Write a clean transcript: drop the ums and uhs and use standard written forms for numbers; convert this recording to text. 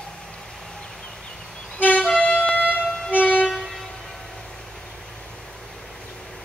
(no speech)